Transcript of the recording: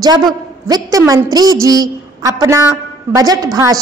जब वित्त मंत्री जी अपना बजट भाषण।